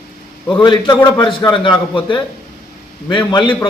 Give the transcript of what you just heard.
ఒకవేళ ఇట్లా కూడా పరిష్కారం కాకపోతే మేము మళ్ళీ.